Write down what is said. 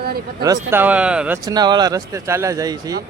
રસ્તા રચનાવાળા રસ્તે ચાલ્યા જાય છે.